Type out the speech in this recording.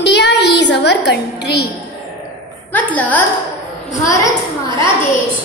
India is our country, मतलब भारत हमारा देश।